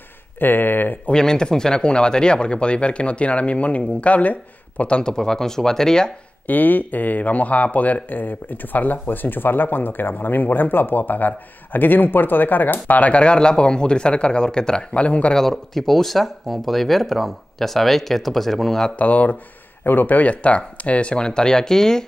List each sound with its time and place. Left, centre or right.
0.4 s speech: left
1.1 s speech: centre; by 4.8 s left
4.8 s speech: left
5.1 s speech: centre
6.4 s speech: left
13.0 s speech: left
15.5 s speech: centre
18.9 s speech: left
19.8 s speech: left; by 22.0 s centre